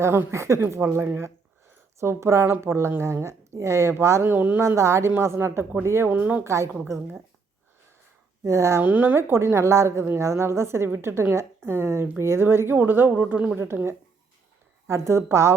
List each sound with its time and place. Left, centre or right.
0.0 s a woman's voice: right
4.6 s a woman's voice: right
6.4 s a woman's voice: right
8.4 s a woman's voice: right
8.8 s a woman's voice: right